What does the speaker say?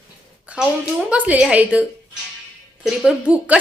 खाऊन पिऊन बसलेली आहे इथं, तरी पण भूक.